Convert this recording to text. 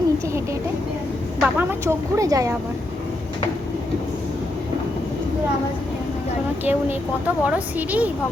নিচে হেঁটে হেঁটে। বাবা, আমার চোখ ঘুরে যায় আবার। কোনো কেউ নেই। কত বড় সিঁড়ি।